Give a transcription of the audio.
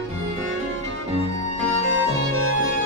(no speech)